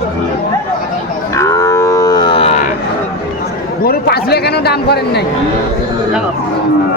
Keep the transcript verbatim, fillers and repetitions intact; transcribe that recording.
গরু পাঁচলে কেন দাম করেন নাই?